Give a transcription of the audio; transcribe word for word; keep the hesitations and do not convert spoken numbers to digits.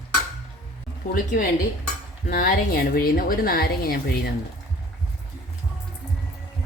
പുളിക്ക് വേണ്ടി നാരങ്ങയാണ് പിഴിയുന്നത്. ഒരു നാരങ്ങ ഞാൻ പിഴിയുന്നുണ്ട്.